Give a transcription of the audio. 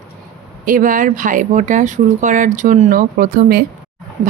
এবার ভাইফোঁটা শুরু করার জন্য প্রথমে।